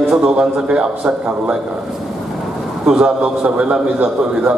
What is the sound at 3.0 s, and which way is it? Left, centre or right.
A man's voice, right.